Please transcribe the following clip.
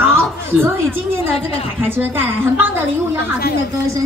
好，所以今天的这个凯凯除了带来很棒的礼物，有好听的歌声。